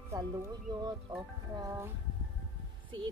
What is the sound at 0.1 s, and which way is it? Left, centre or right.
Speech, centre.